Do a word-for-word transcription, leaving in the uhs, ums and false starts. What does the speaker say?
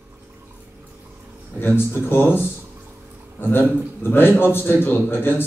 Against the cause. And then the main obstacle against